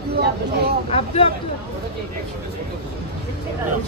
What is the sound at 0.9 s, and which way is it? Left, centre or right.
Speech, centre.